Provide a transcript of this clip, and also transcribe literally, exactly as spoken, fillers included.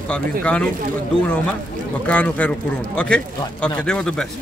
التابعين كانوا يؤدونهما وكانوا خير القرون. Okay? Right, Okay, they were the best.